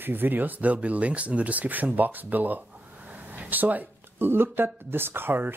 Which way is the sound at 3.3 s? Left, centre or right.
Right.